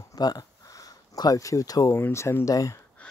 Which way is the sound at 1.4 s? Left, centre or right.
Left.